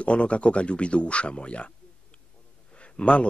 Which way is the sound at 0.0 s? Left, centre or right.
Left.